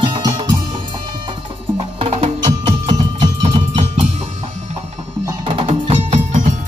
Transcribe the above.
(no speech)